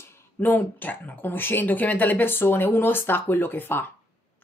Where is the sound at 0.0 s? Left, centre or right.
Left.